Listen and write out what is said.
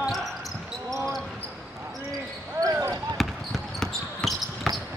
4, 3.